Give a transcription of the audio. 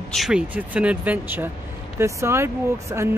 Treat, it's an adventure. The sidewalks are